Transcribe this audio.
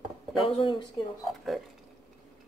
That was only mosquitoes. Alright.